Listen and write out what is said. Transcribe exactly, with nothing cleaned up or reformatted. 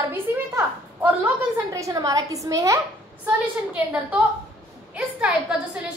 RBC में था और लो कंसंट्रेशन हमारा किस में है, सॉल्यूशन के अंदर। तो इस टाइप का जो सॉल्यूशन।